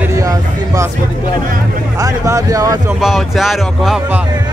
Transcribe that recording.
Ya Simba Sport Club. Haya ni baadhi ya watu ambao tayari wako hapa.